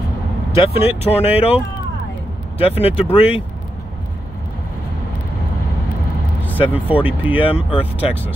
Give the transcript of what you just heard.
Definite tornado. Definite debris. 7:40 p.m. Earth, Texas.